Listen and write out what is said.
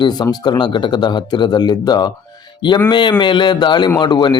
ಸಂಸ್ಕರಣಾ ಘಟಕದ ಹತ್ತಿರದಲ್ಲಿದ್ದ ಎಮ್ಮೆಯ ಮೇಲೆ ದಾಳಿ ಮಾಡುವ.